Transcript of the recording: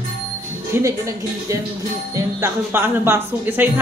Ghin ghin ghin tem ghin tem ta khoi pa na baso ki sei.